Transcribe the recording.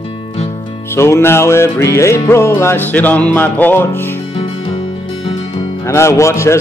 So now every April I sit on my porch and I watch as